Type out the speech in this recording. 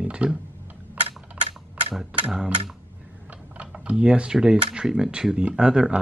Need to. But yesterday's treatment to the other